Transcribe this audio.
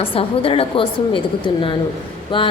సహోదరుల కోసం వెతుకుతున్నాను. వారు.